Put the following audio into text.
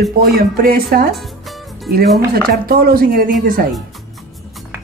El pollo en presas y le vamos a echar todos los ingredientes ahí.